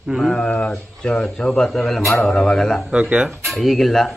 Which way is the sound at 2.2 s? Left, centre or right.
Centre.